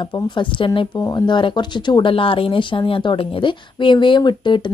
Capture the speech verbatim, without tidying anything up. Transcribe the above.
അപ്പം ഫസ്റ്റ് തന്നെ ഇപ്പോൾ എന്താ പറയുക, കുറച്ച് ചൂടെല്ലാം ആറിയതിന് ശേഷമാണ് ഞാൻ തുടങ്ങിയത്. വേഗം വേഗം വിട്ട് കിട്ടുന്ന.